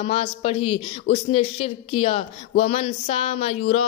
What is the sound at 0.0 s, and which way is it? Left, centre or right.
Speech, left.